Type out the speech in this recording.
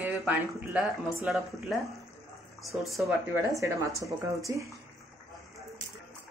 ଏବେ ପାଣି ଫୁଟିଲା, ମସଲାଟା ଫୁଟିଲା, ସୋରିଷ ବାଟିବାଟା ସେଇଟା ମାଛ ପକା ହେଉଛି।